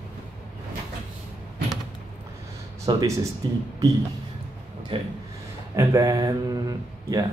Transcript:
So this is dB, okay. And then, yeah,